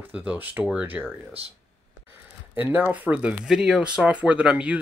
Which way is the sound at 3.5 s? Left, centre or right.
Centre.